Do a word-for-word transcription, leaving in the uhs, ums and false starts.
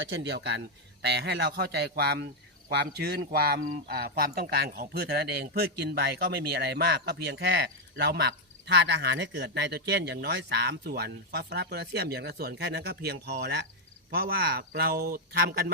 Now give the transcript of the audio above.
เช่นเดียวกัน แต่ให้เราเข้าใจความความชื้นความความต้องการของพืชเท่านั้นเองพืชกินใบก็ไม่มีอะไรมาก ก็เพียงแค่เราหมักธาตุอาหารให้เกิดไนโตรเจนอย่างน้อย สาม ส่วนฟอสฟอรัสโพแทสเซียมอย่างละส่วนแค่นั้นก็เพียงพอแล้ว เพราะว่าเราทำกัน